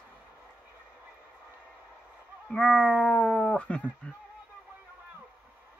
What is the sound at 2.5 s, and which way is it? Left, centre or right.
Cat, centre.